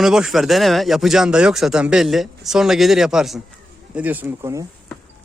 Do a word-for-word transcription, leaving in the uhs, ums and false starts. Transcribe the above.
Onu boş ver, deneme. Yapacağın da yok zaten belli. Sonra gelir yaparsın. Ne diyorsun bu konuya?